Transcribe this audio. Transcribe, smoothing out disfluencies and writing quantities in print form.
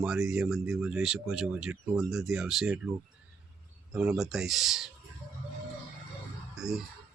મારી છે મંદિરમાં, જોઈ શકો છો. જેટલું અંદરથી આવશે એટલું તમને બતાવીશ.